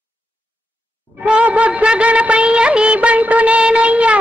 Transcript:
ఓ బొజ్జ గణపయ్య నీ బంటు నేనయ్యా.